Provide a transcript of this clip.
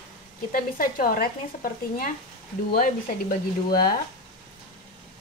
Kita bisa coret nih sepertinya, dua bisa dibagi dua.